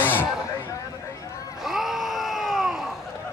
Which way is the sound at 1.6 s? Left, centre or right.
Centre.